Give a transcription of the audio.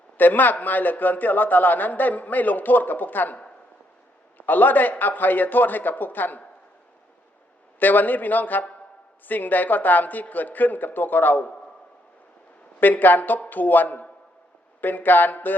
แต่มากมายเหลือเกินที่อัลลอฮฺตะอาลานั้นได้ไม่ลงโทษกับพวกท่าน อัลลอฮ์ได้อภัยโทษให้กับพวกท่าน แต่วันนี้พี่น้องครับ สิ่งใดก็ตามที่เกิดขึ้นกับตัวของเรา เป็นการทบทวน เป็นการเตือน